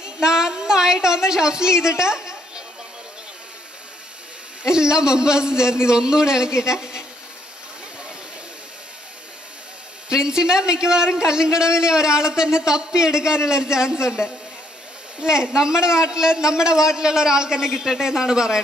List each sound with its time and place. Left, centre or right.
0.0 s a woman's voice: centre
4.6 s a man's voice: centre
10.0 s a man's voice: centre